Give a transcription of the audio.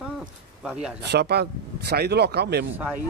Para viajar. Só para sair do local mesmo. Sair.